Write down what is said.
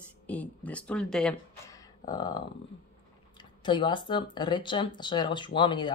E destul de tăioasă, rece, așa erau și oamenii de